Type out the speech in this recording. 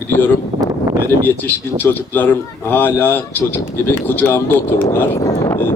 Biliyorum. Benim yetişkin çocuklarım hala çocuk gibi kucağımda otururlar.